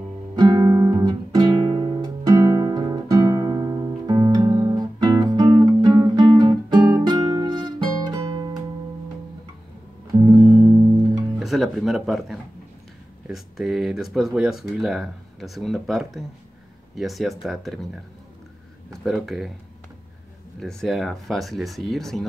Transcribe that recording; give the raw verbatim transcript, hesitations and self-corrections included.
Esa es la primera parte, ¿no? Este, después voy a subir la, la segunda parte y así hasta terminar. Espero que les sea fácil de seguir, si no,